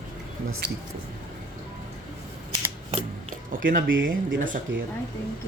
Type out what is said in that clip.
Plastic ko. Okay na, B? Hindi na sakit. Ay, thank you.